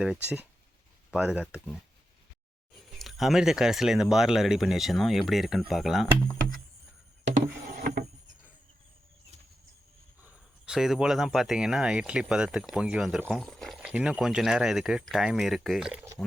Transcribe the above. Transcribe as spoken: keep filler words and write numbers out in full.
வச்சு பாதுகாத்துக்குங்க. அமிர்த கரைசலில் இந்த பாரில் ரெடி பண்ணி வச்சுருந்தோம், எப்படி இருக்குன்னு பார்க்கலாம். ஸோ இது போல் தான் பார்த்தீங்கன்னா இட்லி பதத்துக்கு பொங்கி வந்திருக்கும். இன்னும் கொஞ்சம் நேரம் இதுக்கு டைம் இருக்குது.